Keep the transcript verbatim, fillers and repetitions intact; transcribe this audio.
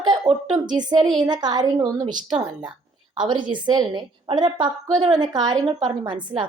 ഒട്ടും ജിസേൽ ചെയ്യുന്ന കാര്യങ്ങളൊന്നും ഇഷ്ടമല്ല. അവർ ജിസേലിനെ വളരെ പക്വതയോടെ തന്നെ കാര്യങ്ങൾ പറഞ്ഞ് മനസ്സിലാക്കും.